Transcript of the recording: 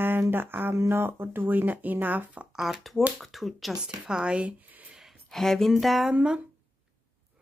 And I'm not doing enough artwork to justify having them.